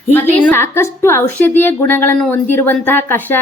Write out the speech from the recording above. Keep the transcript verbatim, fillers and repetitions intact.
ಹೀಗೆ ಸಾಕಷ್ಟು ಔಷಧೀಯ ಗುಣಗಳನ್ನು ಹೊಂದಿರುವಂತಹ ಕಷಾಯ.